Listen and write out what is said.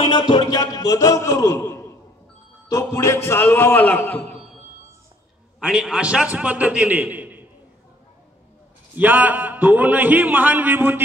होईना थोडक्यात बदल करून तो पुढे चालवावा लागतो. आणि अशाच पद्धतीने या दोनही महान विभूती.